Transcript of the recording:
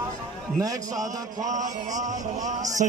نائک سعادت۔